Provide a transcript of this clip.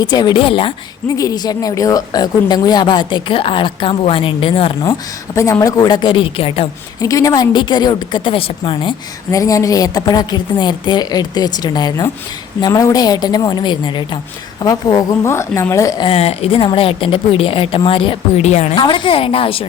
എവിടെയല്ല, ഇന്ന് ഗിരീഷേട്ടൻ എവിടെയോ കുണ്ടംകുഴി ആ ഭാഗത്തേക്ക് അളക്കാൻ പോകാനുണ്ട് എന്ന് പറഞ്ഞു. അപ്പോൾ നമ്മൾ കൂടെ കയറി ഇരിക്കുക കേട്ടോ. എനിക്ക് പിന്നെ വണ്ടി കയറി ഒടുക്കത്തെ വിശപ്പാണ്. അന്നേരം ഞാനൊരു ഏത്തപ്പഴമൊക്കെ എടുത്ത് നേരത്തെ എടുത്ത് വെച്ചിട്ടുണ്ടായിരുന്നു. നമ്മളെ കൂടെ ഏട്ടന്റെ മോനും വരുന്നുണ്ട് കേട്ടോ. അപ്പോൾ പോകുമ്പോൾ നമ്മൾ ഇത് നമ്മുടെ ഏട്ടന്റെ പീടിയ, ഏട്ടന്മാർ പീടിയാണ്. അവിടെ കയറേണ്ട ആവശ്യമുണ്ട്.